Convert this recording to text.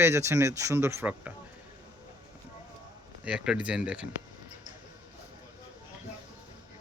পেয়ে যাচ্ছেন এই সুন্দর ফ্রকটা। এই একটা ডিজাইন দেখেন।